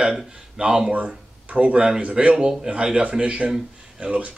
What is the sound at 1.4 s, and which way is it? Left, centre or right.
Speech, right.